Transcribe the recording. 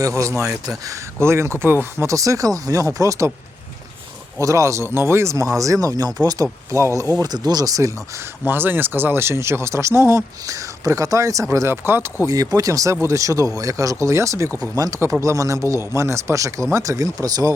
Його знаєте. Коли він купив мотоцикл, в нього просто одразу новий з магазину, в нього просто плавали оберти дуже сильно. В магазині сказали, що нічого страшного, прикатається, пройде обкатку і потім все буде чудово. Я кажу, коли я собі купив, в мене такої проблеми не було. У мене з перших кілометрів він працював.